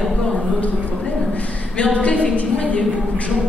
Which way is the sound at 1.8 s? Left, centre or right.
Left.